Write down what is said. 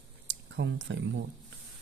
0,1.